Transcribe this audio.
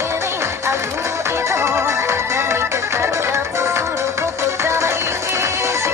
に歩いても何か解決することじゃない。